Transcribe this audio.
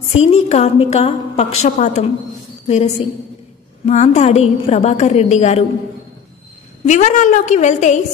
సినీ కార్మిక పక్షపాతం వెరసి మాందాడి ప్రభాకర్ రెడ్డి గారు. వివరాల్లోకి వెళ్తే,